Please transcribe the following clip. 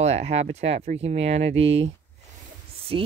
At Habitat for Humanity. See?